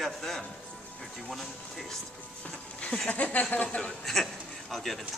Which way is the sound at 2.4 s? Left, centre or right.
Left.